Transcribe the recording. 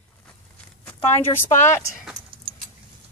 Find your spot.